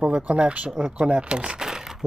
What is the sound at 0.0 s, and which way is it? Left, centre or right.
Speech, right.